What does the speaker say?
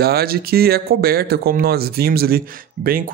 Que é coberta, como nós vimos ali, bem.